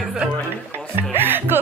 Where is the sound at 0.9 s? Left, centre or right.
Right.